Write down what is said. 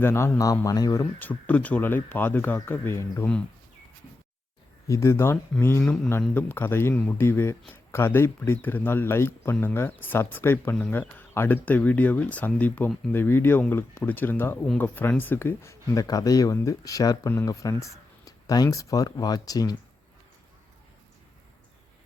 இதனால் நாம் அனைவரும் சுற்றுச்சூழலை பாதுகாக்க வேண்டும். இதுதான் மீனும் நண்டும் கதையின் முடிவு. கதை பிடித்திருந்தால் லைக் பண்ணுங்கள், சப்ஸ்கிரைப் பண்ணுங்கள். அடுத்த வீடியோவில் சந்திப்போம். இந்த வீடியோ உங்களுக்கு பிடிச்சிருந்தா உங்கள் ஃப்ரெண்ட்ஸுக்கு இந்த கதையை வந்து ஷேர் பண்ணுங்கள் friends. Thanks for வாட்சிங்.